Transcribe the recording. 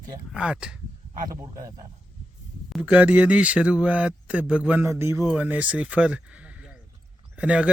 8. 8 બોર કર્યા હતા. કાર્યની શરૂઆત ભગવાનનો દીવો અને શ્રીફળ અને અગર.